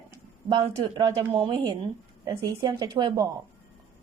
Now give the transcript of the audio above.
บางจุดเราจะมองไม่เห็น แต่ซีเซียมจะช่วยบอก